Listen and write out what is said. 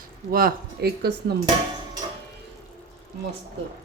वा, एकच नंबर, मस्त.